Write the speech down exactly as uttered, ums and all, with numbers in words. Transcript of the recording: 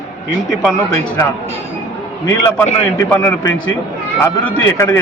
ఇంటి పన్ను పెంచినాడు. నీళ్ల పన్ను, ఇంటి పన్నును పెంచి అభివృద్ధి ఎక్కడ?